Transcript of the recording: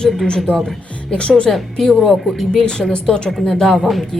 Дуже добре. Якщо вже півроку і більше листочок не дав вам.